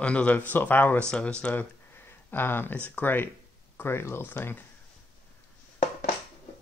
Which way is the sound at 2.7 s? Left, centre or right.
Centre.